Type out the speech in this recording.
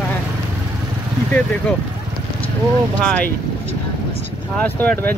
ये देखो, ओ भाई आज तो एडवेंचर।